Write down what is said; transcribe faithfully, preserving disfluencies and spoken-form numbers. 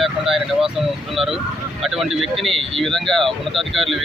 లేకుండా ఆయన నివాసం ఉంటున్నారు. అటువంటి వ్యక్తిని ఈ విధంగా ఉన్నతాధికారులు.